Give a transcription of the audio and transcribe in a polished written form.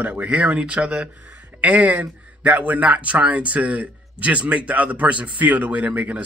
That we're hearing each other and that we're not trying to just make the other person feel the way they're making us.